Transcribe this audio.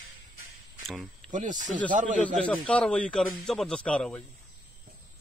پُلیٖس گژھِ اَتھ کاروٲیی کَرٕنۍ، زبردست کاروٲیی۔